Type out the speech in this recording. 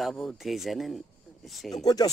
Bu teyzenin şey. Kocası.